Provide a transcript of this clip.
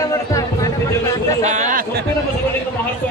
ಜಗದ್ಗುರು ಮುಪ್ಪಿನ ಬಸವಲಿಂಗ ಮಹಾಸ್ವಾಮಿ.